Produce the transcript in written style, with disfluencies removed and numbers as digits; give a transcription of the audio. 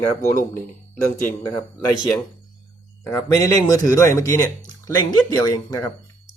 นะครับ volume นี่เรื่องจริงนะครับไล่เฉียง นะครับ ไม่ได้เร่งมือถือด้วยเมื่อกี้เนี่ยเร่งนิดเดียวเองนะครับ